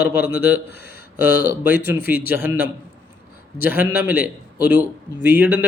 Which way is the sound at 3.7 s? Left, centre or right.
Centre.